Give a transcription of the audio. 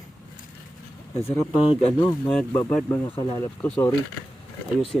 Ang sarap magbabad mga kalalabs ko. Sorry. Ayusin.